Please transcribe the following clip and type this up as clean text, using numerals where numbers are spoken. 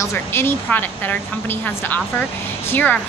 Or any product that our company has to offer, here are